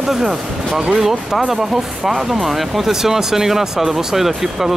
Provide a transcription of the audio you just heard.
Viado. Bagulho lotado, abarrofado, mano. E aconteceu uma cena engraçada. Vou sair daqui por causa